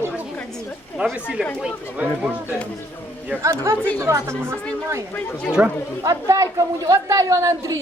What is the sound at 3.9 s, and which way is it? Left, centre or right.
Speech, right.